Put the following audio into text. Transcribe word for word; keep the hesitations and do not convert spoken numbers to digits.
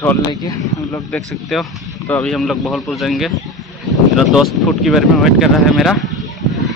लेके हम लोग देख सकते हो। तो अभी हम लोग बहलपुर जाएंगे। मेरा दोस्त फुट की बारे में वेट कर रहा है मेरा।